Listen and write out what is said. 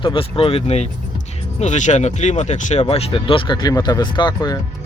Безпровідний. Ну, звичайно, клімат, якщо я бачите, дошка клімата вискакує.